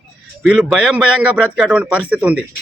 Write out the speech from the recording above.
వీళ్ళు భయం భయంగా బ్రతికేటువంటి పరిస్థితి ఉంది.